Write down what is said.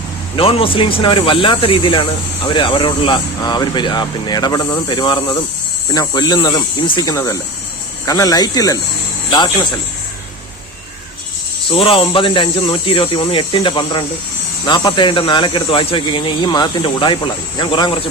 Non മുസ്ലിംസിനെ അവർ വല്ലാത്ത രീതിയിലാണ് അവരോടുള്ള അവർ പിന്നെ ഇടപെടുന്നതും പെരുമാറുന്നതും പിന്നെ കൊല്ലുന്നതും ഹിംസിക്കുന്നതുമല്ല. കാരണം ലൈറ്റ് ഇല്ലല്ലോ, ഡാർക്ക്നെസ് അല്ലേ. സൂറ 9-ന്റെ 5, 123, 8-ന്റെ 12, 47-ന്റെ 4 എടുത്ത് വായിച്ചു നോക്കി കഴിഞ്ഞാൽ ഈ മതത്തിന്റെ ഉടായ്പുള്ള അറിയും. ഞാൻ ഖുർആൻ കുറച്ച്.